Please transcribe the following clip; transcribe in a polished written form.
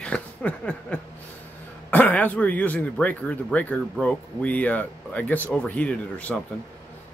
As we were using the breaker, the breaker broke. We, I guess, overheated it or something.